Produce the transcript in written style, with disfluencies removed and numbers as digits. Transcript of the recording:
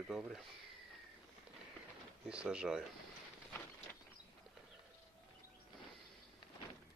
Добре. І сажаю.